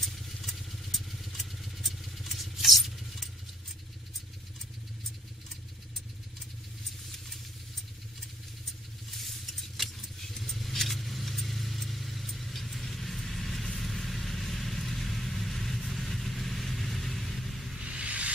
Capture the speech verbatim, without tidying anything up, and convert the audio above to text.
(no speech)